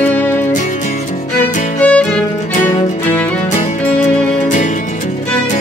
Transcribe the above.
(no speech)